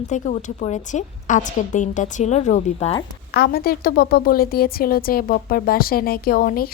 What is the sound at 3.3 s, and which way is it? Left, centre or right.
A woman's voice, left.